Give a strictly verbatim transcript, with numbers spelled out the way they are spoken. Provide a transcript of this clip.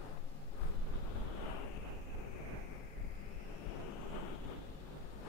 (no speech)